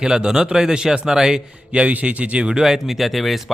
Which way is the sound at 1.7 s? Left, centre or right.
Right.